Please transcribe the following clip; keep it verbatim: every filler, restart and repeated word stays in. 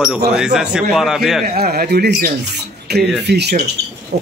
هادو خويا les inséparables ياك؟ آه هادو les ins، كاين الفيشر.